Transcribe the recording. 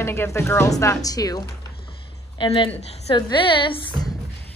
Gonna give the girls that too. And then, so this